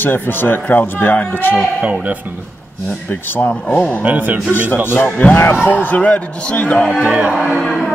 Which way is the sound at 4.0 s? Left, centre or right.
Right.